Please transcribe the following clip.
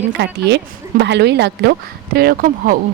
কাটিয়ে ভালোই লাগলো। তো এরকম।